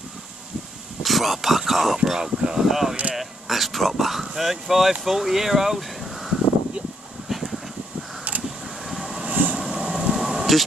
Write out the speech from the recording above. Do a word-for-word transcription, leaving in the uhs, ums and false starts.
Proper carp. Proper old carp. Oh yeah. That's proper. thirty-five, forty year old. Yep. Just